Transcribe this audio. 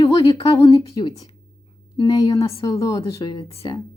Львові каву не п'ють, нею насолоджуються.